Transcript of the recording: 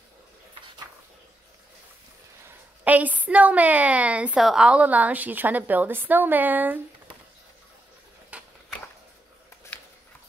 A snowman. So all along she's trying to build a snowman.